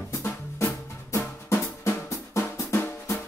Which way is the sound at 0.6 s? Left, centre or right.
Left.